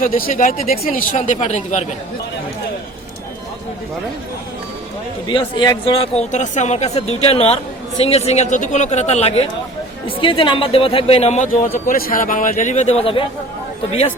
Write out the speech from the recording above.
দেশের বাড়িতে দেখছেন, নিঃসন্দেহে পাঠিয়ে নিতে পারবেন। তো বিয়াস, এক জোড়া কবুতর আছে আমার কাছে, দুইটা নর, সিঙ্গেল সিঙ্গেল। যদি কোনো ক্রেতা লাগে, স্ক্রিনে যে নাম্বার দেওয়া থাকবে, এই নাম্বার যোগাযোগ করে সারা বাংলা ডেলিভারি দেওয়া যাবে। তো বিয়াস।